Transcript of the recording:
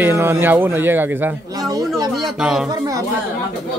No, ni a uno llega quizás. La mía está deforme.